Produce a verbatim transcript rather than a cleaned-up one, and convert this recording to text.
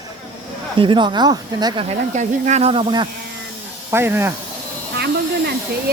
นี่พี่น้องเอ้าจังไดกันให้แรงใจทีมงานเฮาเนาะบังนะ ไปนะ ถามเบิ่งด้วยนั่นเสีย.